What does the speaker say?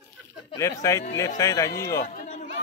Left side, left side anyi go.